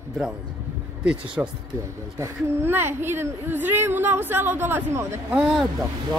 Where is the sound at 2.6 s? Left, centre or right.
Right.